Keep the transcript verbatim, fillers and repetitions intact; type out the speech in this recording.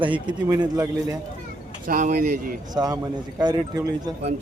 ही किती महिन्यात लागलेली आहे? सहा महिन्याची. सहा महिन्याची. काय रेट ठेवलं हिचं?